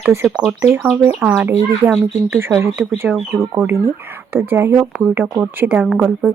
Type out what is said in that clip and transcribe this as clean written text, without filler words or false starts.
তো সব করতেই হবে। আর এইদিকে আমি কিন্তু সরস্বতী পূজাও ভুরু করিনি, তো যাই হোক ভুরুটা করছি, দারুণ গল্পই।